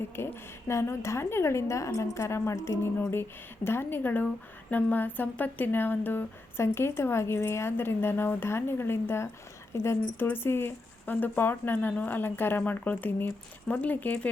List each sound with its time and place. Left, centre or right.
0.2 s speech: left